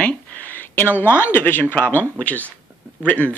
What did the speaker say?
Right? In a long division problem, which is written